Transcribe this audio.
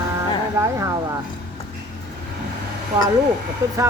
ແນວໃດເຮົາວ່າ ວ່າລູກກໍເປັນຊາ